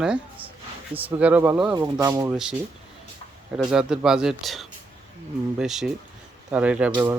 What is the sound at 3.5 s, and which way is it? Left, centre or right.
Speech, centre.